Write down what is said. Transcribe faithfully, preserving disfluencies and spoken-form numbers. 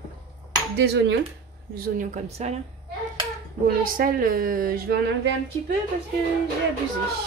Des oignons, des oignons comme ça là. Bon, le sel, euh, je vais en enlever un petit peu parce que j'ai abusé.